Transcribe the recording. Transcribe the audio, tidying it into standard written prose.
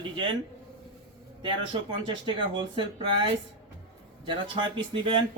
Design 1350 টাকা wholesale price. যারা 6 piece নেবেন।